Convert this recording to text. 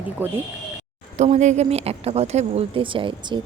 এদিক ওদিক। তোমাদেরকে আমি একটা কথাই বলতে চাই যে।